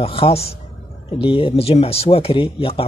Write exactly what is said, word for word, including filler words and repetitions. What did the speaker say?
خاص لمجمع السواكري يقع.